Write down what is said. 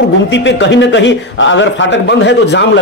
गुमती पे कहीं ना कहीं अगर फाटक बंद है तो जाम।